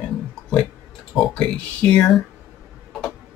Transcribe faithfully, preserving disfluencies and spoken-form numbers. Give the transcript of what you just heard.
And click OK here.